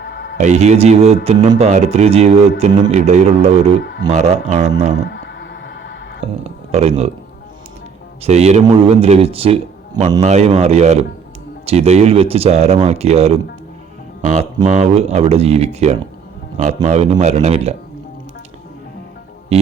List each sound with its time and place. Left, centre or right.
0.0 s music: left
0.3 s a man's voice: right
3.8 s speech: left
4.1 s a man's voice: right
4.9 s music: left
6.4 s speech: right
8.2 s a man's voice: right